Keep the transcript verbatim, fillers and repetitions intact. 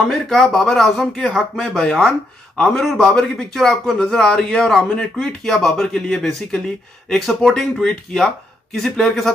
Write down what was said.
आमिर का बाबर आजम के हक में बयान। आमिर और बाबर की पिक्चर आपको नजर आ रही है और आमिर ने ट्वीट किया बाबर के लिए, बेसिकली एक सपोर्टिंग ट्वीट किया किसी प्लेयर के साथ।